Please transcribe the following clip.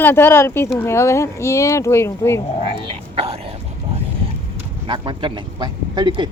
ધરાર પીધું હે હવે હે ને એ ઢોયરું ઢોયરું. અરે બાપા રે, નાક બંધ કરી નાખ ભાઈ, થોડી કઈ.